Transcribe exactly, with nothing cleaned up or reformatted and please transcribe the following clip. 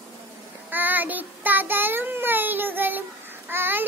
ആടിത്തതളും മയിലുകളും.